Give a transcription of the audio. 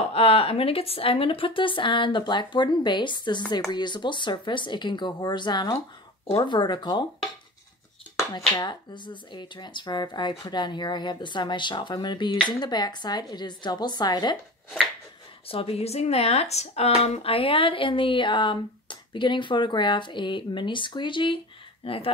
I'm gonna put this on the blackboard and base. This is a reusable surface. It can go horizontal or vertical, like that. This is a transfer I put on here. I have this on my shelf. I'm going to be using the back side. It is double-sided, so I'll be using that. I had in the beginning photograph a mini squeegee, and I thought